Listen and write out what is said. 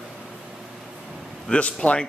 This plank